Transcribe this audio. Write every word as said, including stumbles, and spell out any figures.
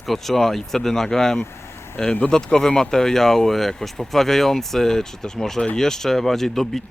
Skoczyła i wtedy nagrałem e, dodatkowy materiał, e, jakoś poprawiający, czy też może jeszcze bardziej dobitny.